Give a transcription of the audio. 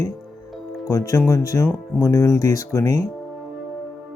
కొంచెం కొంచెం మునివులు తీసుకుని.